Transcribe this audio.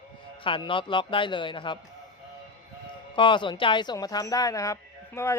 ขันน็อตล็อกได้เลยนะครับ ก็สนใจส่งมาทำได้นะครับ ไม่ว่า